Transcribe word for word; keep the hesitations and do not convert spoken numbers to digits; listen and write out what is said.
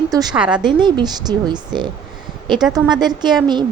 কিন্তু সারাদিনই বৃষ্টি হইছে। এটা তোমাদেরকে আমি।